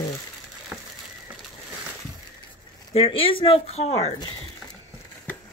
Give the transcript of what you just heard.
There is no card.